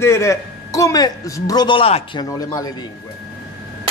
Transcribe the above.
Vedere come sbrodolacchiano le malelingue.